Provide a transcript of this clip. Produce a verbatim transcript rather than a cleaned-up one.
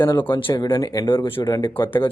కొంచెం వీడియోని ఎండ్ వరకు చూడండి. కొత్తగా.